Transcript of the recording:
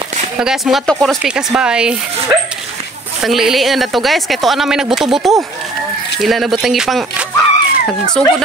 So guys, mga to kuros pikas bay. Tanglilian na to guys, kay tuan na may nagbuto-buto. Ila na butang ipang nagsugod.